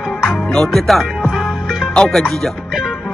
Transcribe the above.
Nka o tɛ taa, aw ka jija.